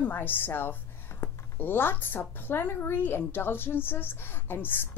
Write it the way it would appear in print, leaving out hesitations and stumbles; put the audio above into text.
Myself lots of plenary indulgences and.